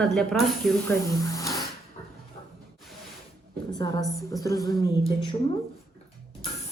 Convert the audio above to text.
Для праски рукавів. Зараз зрозумієте чому.